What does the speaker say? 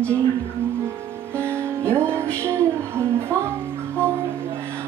寂寞，有时候放空。